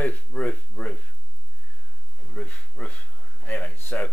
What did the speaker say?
Roof, roof, roof, roof, roof. Anyway, so.